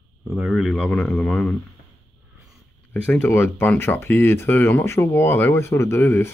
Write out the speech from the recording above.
But they're really loving it at the moment. They seem to always bunch up here too. I'm not sure why, they always sort of do this.